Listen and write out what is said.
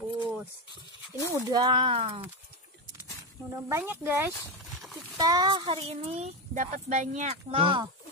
Ini udang. Udah banyak guys. Kita hari ini dapat banyak. No.